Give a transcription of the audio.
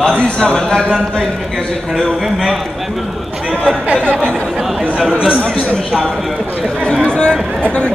गाजी साहब अल्लाह जानता है इनमें कैसे खड़े हो गए, मैं बिल्कुल नहीं मानता, ज़बरदस्ती इसमें शामिल।